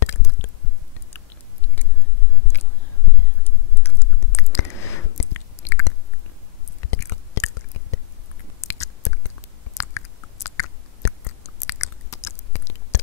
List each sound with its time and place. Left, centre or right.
0.0 s squish: left
2.4 s whispering: left
3.8 s chewing: left
6.8 s whispering: left
8.5 s chewing: left